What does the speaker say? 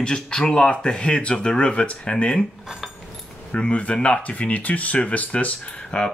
Just drill out the heads of the rivets and then remove the nut if you need to service this.